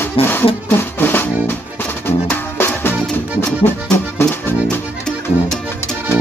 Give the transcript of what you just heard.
(no speech)